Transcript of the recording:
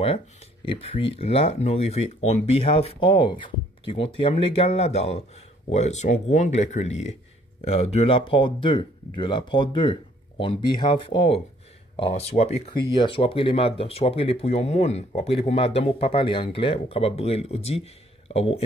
Wè. E pi la, nou rive on behalf of, ki gon tèm legal ladan. Wè, se yon gwo anglè ke li ye. De la part de, de la part de, on behalf of. Si w ap ekri, si w ap rele madanm, si w ap rele pou yon moun, w ap rele pou madanm ou pa pale anglè, ou kapab rele, ou di, ou.